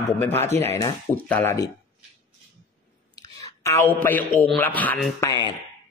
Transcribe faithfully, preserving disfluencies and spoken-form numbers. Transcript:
ผมเป็นพระที่ไหนนะอุตรดิตถ์ เอาไปองค์ละพันแปด